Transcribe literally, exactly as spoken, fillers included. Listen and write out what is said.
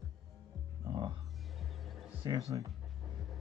Oh, seriously?